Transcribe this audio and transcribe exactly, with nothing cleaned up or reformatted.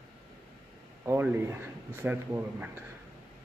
Only self-government.